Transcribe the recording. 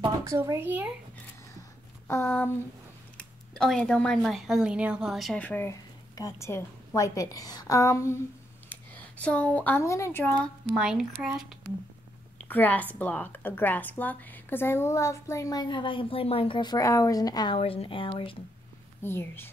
Box over here. Oh yeah, don't mind my ugly nail polish. I forgot to wipe it. So I'm gonna draw Minecraft grass block, a grass block, because I love playing Minecraft. I can play Minecraft for hours and hours and hours and years.